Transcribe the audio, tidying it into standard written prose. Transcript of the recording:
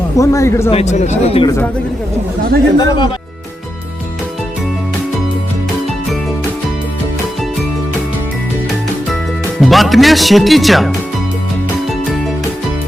कोण नाही इकडे जाऊ. तिकडे. दादागिरी नाही. बातम्या शेतीच्या.